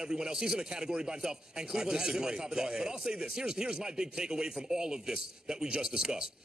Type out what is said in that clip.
Everyone else. He's in a category by himself, and Cleveland has him on top of that. But I'll say this. Here's my big takeaway from all of this that we just discussed.